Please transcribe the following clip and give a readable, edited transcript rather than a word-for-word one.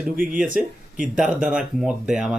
ঢুকে গিয়েছে, কি দারদারাক মত দেয় আমাকে।